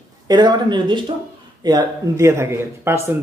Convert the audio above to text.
এরকম একটা নির্দিষ্ট দিয়ে থাকে আর কি, পার্সেন্ট।